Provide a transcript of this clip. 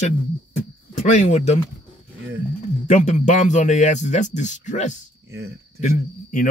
Playing with them, dumping bombs on their asses. That's distress. Yeah. Then, you know.